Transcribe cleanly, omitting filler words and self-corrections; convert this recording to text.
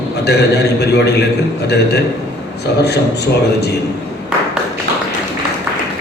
ഞാൻ ഈ പരിപാടിയിലേക്ക് അദ്ദേഹത്തെ സഹർഷം സ്വാഗതം ചെയ്യുന്നു.